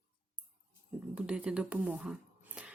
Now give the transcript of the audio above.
Буде йти допомога.